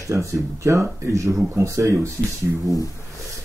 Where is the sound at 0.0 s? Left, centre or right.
Right.